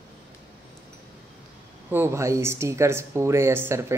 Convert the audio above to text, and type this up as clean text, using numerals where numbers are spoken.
हो भाई स्टिकर्स पूरे सरपेंट।